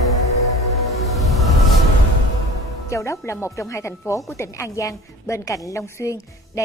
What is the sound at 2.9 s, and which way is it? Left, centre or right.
Music, left.